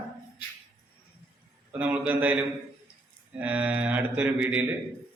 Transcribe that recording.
അപ്പോൾ നമ്മൾക്ക് എന്തായാലും അടുത്തൊരു വീഡിയോയിൽ.